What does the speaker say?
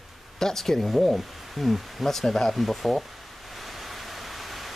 That's getting warm. That's never happened before.